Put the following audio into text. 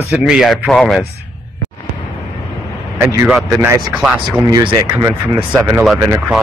Wasn't me, I promise. And you got the nice classical music coming from the 7-Eleven across.